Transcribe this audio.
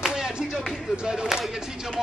Way I teach your kids a better way and teach them.